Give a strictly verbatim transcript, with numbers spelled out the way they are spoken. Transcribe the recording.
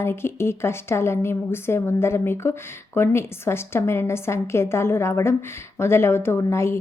ఈ కష్టాలన్నీ ముగిసే ముందర మీకు కొన్ని స్పష్టమైన సంకేతాలు రావడం మొదలవుతూ ఉన్నాయి.